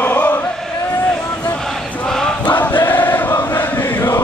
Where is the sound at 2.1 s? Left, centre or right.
Centre.